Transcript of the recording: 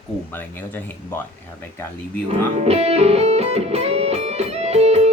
กลุ่มอะไรเงี้ยก็จะเห็นบ่อยนะครับในการรีวิวเนาะ